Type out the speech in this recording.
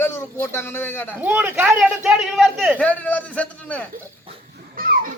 வேலூர் போட்டாங்கன்னு வைங்கடா. மூணு கார் இடம் தேடிக்கிட்டு வருது. தேடிட்டு வருது செத்துட்டுன்னு.